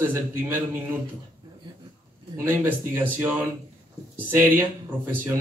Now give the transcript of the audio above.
Desde el primer minuto. Una investigación seria, profesional.